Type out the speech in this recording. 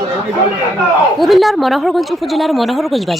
কুমিল্লার মনোহরগঞ্জ উপজেলার মনোহরগঞ্জ বাজার।